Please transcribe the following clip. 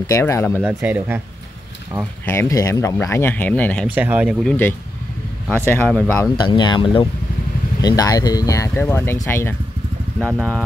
Kéo ra là mình lên xe được ha. Hẻm thì hẻm rộng rãi nha, hẻm này là hẻm xe hơi nha cô chú anh chị. Xe hơi mình vào đến tận nhà mình luôn. Hiện tại thì nhà kế bên đang xây nè, nên.